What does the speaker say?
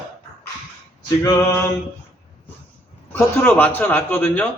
지금 커트로 맞춰 놨거든요.